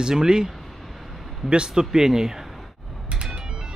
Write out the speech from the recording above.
Земли без ступеней.